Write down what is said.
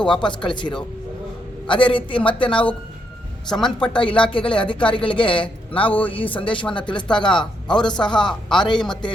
ವಾಪಸ್ ಕಳಿಸಿರು. ಅದೇ ರೀತಿ ಮತ್ತೆ ನಾವು ಸಂಬಂಧಪಟ್ಟ ಇಲಾಖೆಗಳ ಅಧಿಕಾರಿಗಳಿಗೆ ನಾವು ಈ ಸಂದೇಶವನ್ನು ತಿಳಿಸಿದಾಗ ಅವರು ಸಹ RI ಮತ್ತು.